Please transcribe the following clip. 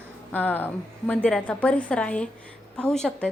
मंदिराचा परिसर आहे, पाहू शकताय.